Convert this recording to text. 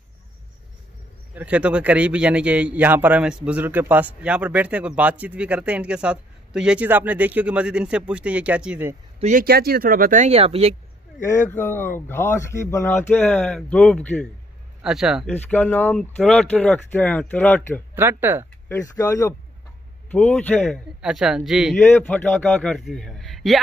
खेतों के करीब, यानी कि यहाँ पर हम इस बुज़ुर्ग के पास यहाँ पर बैठते हैं, कोई बातचीत भी करते हैं इनके साथ। तो ये चीज़ आपने देखी हो कि मज़ीद इनसे पूछते हैं ये क्या चीज़ है। तो ये क्या चीज़ है थोड़ा बताएंगे आप? ये एक घास की बनाते हैं धूप की। अच्छा। इसका नाम तरट रखते हैं, तरट। तरट। इसका जो पूछ है, अच्छा जी, ये फटाका करती है। ये।